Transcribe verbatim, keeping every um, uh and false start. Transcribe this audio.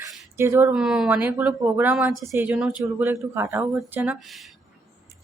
যেহেতু ওর অনেকগুলো প্রোগ্রাম আছে, সেই জন্য চুলগুলো একটু কাটাও হচ্ছে না।